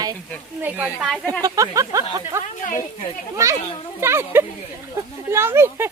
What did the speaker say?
เหนื่อยก่อนตายใช่ไหม ไม่ใช่ เราไม่